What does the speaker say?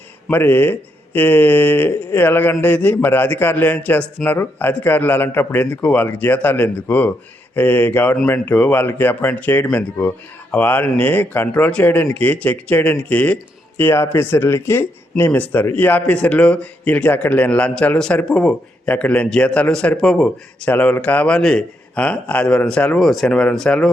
మరి ఈ ఎలాగండి ఇది? మరి అధికారులు ఏం చేస్తున్నారు? అధికారులు అలాంటప్పుడు ఎందుకు వాళ్ళకి జీతాలు ఎందుకు? ఈ గవర్నమెంట్ వాళ్ళకి అపాయింట్ చేయడం ఎందుకు? వాళ్ళని కంట్రోల్ చేయడానికి, చెక్ చేయడానికి ఈ ఆఫీసర్లకి నియమిస్తారు. ఈ ఆఫీసర్లు వీళ్ళకి ఎక్కడ లేని లంచాలు సరిపోవు, ఎక్కడ లేని జీతాలు సరిపోవు, సెలవులు కావాలి. ఆదివారం సెలవు, శనివారం సెలవు.